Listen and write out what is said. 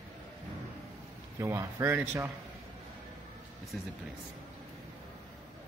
If you want furniture, this is the place.